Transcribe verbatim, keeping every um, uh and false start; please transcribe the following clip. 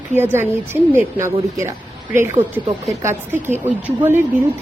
প্রতিক্রিয়া জানিয়েছেন net নাগরিকেরা। Rail কর্তৃপক্ষের কাছ থেকে ওই যুগলের বিরুদ্ধে।